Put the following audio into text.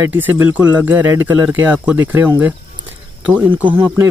Variety से बिल्कुल अलग है, रेड कलर के आपको दिख रहे होंगे। तो इनको हम अपने